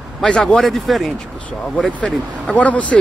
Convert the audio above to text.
Mas agora é diferente, pessoal, agora é diferente. Agora você